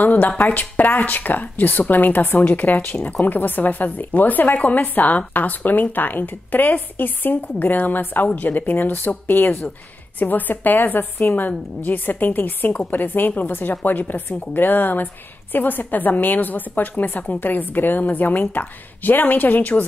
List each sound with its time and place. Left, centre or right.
0.0 s a woman's voice: left
10.1 s a woman's voice: left